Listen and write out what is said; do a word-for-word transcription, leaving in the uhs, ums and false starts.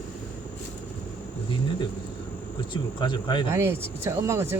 어디 있는데 그 집으로 가지러 가야 돼. 아니, 저 엄마가 저.